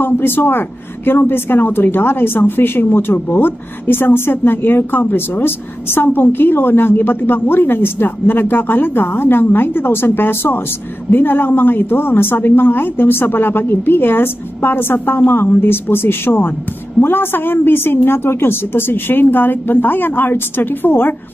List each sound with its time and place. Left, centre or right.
0.0 s a woman's voice: left